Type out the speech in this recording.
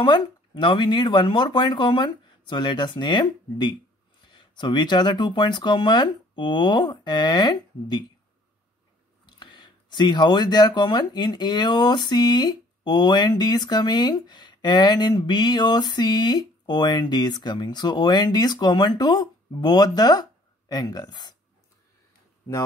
Now we need one more point common. So let us name D. So which are the 2 points common? O and D. See how is they are common? In AOC, O and D is coming, and in BOC, O and D is coming. So O and D is common to both the angles. Now